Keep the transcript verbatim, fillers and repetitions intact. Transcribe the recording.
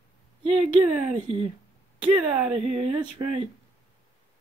Yeah, get out of here. Get out of here, that's right.